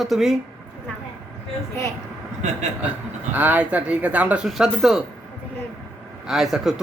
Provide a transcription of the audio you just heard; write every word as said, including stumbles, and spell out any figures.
তুমি? হ্যাঁ। আচ্ছা ঠিক আছে, আমরা সুস্বাদু তো? আচ্ছা খুব।